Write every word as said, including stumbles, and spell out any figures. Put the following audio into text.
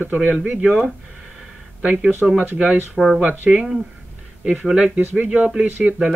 Tutorial video. Thank you so much guys for watching. If you like this video, please hit the